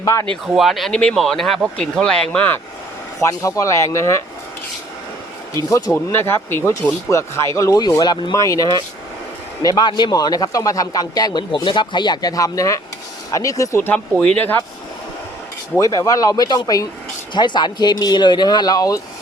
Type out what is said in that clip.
บ้านในครัวอันนี้ไม่เหมาะนะฮะเพราะกลิ่นเขาแรงมาก ควันเขาก็แรงนะฮะ กลิ่นเขาฉุนนะครับกลิ่นเขาฉุนเปลือกไข่ก็รู้อยู่เวลามันไหม้นะฮะ ในบ้านไม่เหมาะนะครับ ต้องมาทำกลางแจ้งเหมือนผมนะครับใครอยากจะทำนะฮะอันนี้คือสูตรทำปุ๋ยนะครับ ปุ๋ยแบบว่าเราไม่ต้องไปใช้สารเคมีเลยนะฮะเราเอา